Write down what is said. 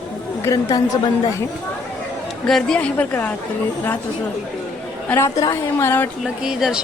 ग्रंथांचं बंद आहे. गर्दी आहे बरं का. रात्र आहे. मला वाटलं की दर्शन.